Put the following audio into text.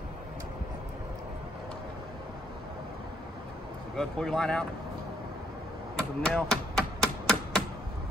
So go ahead and pull your line out. Get the nail.